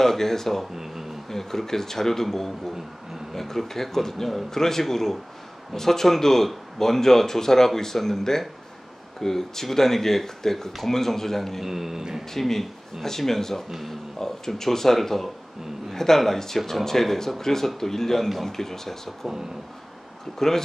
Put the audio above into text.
해서 예, 그렇게 해서 자료도 모으고 예, 그렇게 했거든요. 그런 식으로 서촌도 먼저 조사를 하고 있었는데 그 지구단위계획 그때 그 권문성 소장님 팀이 하시면서 좀 조사를 더 해달라 이 지역 전체에 대해서. 그래서 또 1년 넘게 조사했었고 그러면서.